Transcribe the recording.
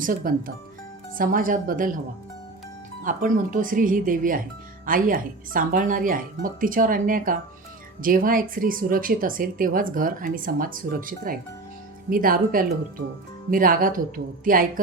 हिंसक बनतात. समाजात बदल हवा. आपण म्हणतो, स्त्री ही देवी आहे, आई आहे, सांभाळणारी आहे, मग तिच्यावर अन्याय का? जेव्हा एक स्त्री सुरक्षित असेल, तेव्हाच घर आणि समाज सुरक्षित राहील. मी दारू प्यालो होतो, मी रागात होतो, ती ऐकत.